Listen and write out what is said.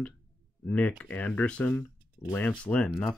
Nick Anderson, Lance Lynn.